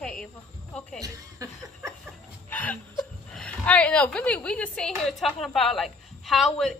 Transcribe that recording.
Okay, Ava. Okay. All right, no, really, we just sitting here talking about like how would